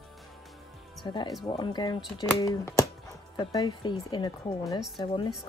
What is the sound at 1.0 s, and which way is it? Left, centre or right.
Speech, centre.